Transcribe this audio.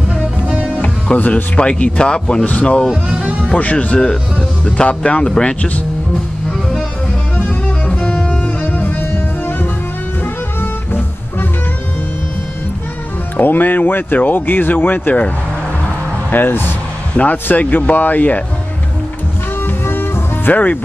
Because of the spiky top, when the snow pushes the top down, the branches. Old man Winter, old geezer Winter, has not said goodbye yet. Very